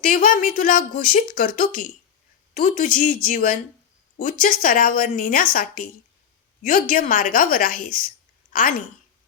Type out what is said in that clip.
तेव्हा मी तुला घोषित करतो की तू तुझी जीवन उच्च स्तरावर नेण्यासाठी योग्य मार्गावर आहेस आणि.